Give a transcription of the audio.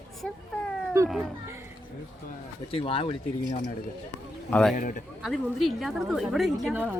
കൊച്ചി വാ വിളിച്ചിരിക്കുന്ന എടുക്ക്. അതെ. അത് മുന്തിരി ഇല്ലാത്തടത്ത് ഇവിടെ ഇല്ല.